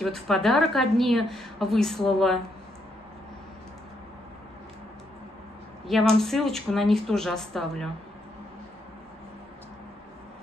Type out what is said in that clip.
Вот в подарок одни выслала. Я вам ссылочку на них тоже оставлю.